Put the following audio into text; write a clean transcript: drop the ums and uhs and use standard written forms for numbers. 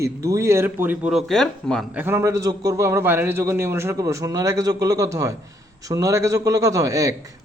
2 এর পরিপূরকের মান। এখন আমরা এটা যোগ করবো, আমরা বাইনারি যোগের নিয়ম অনুসারে করবো। 0 আর 1 যোগ করলে কত হয়? 0 আর 1 যোগ করলে কত হয়? 1।